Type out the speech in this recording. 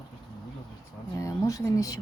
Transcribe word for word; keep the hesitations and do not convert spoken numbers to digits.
Е, Може, він іще.